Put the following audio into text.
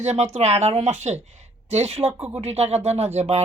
যে মাত্র 18 মাসে 23 লক্ষ কোটি টাকা দেনা যে।